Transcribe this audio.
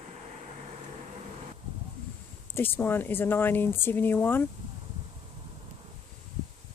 This one is a 1971.